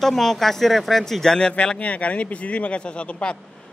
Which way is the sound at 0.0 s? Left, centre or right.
Centre.